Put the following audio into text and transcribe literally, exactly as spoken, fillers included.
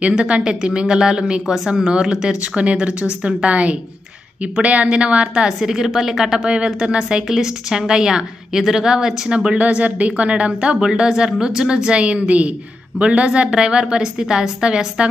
ఎందుకంటే తిమింగలాలు మీకోసం నోర్లు తెరుచుకొని ఎదురు చూస్తుంటాయి. ఇప్పుడే అందిన వార్త, సిరిగిరిపల్లి కట్టపై వెళ్తున్న సైకిలిస్ట్ చెంగయ్య ఎదురుగా వచ్చిన బుల్డోజర్ ఢీకొనడంతో బుల్డోజర్ నుజ్జు నుజ్జు అయింది. బుల్డోజర్ డ్రైవర్ పరిస్థితి అస్తవ్యస్తంగా.